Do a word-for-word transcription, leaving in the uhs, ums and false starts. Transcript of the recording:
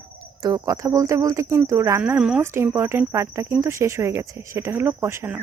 তো কথা বলতে বলতে কিন্তু রান্নার মোস্ট ইম্পর্ট্যান্ট পার্টটা কিন্তু শেষ হয়ে গেছে, সেটা হলো কষানো।